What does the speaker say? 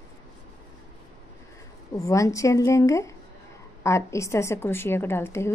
1 chain लेंगे और इस तरह से क्रोशिया को डालते हुए।